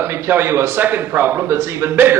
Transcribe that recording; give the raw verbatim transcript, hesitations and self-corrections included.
Let me tell you a second problem that's even bigger.